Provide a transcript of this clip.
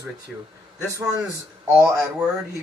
With you. This one's all Edward. He